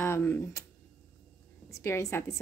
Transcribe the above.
Experience natin.